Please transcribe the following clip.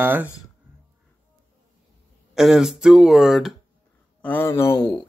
And then Stewart, I don't know.